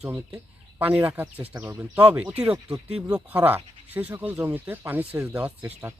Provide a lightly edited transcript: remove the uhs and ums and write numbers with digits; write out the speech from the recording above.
জমিতে পানি রাখার চেষ্টা করবেন। তবে অতিরিক্ত তীব্র খরা সে সকল জমিতে পানি সেচ দেওয়ার চেষ্টা।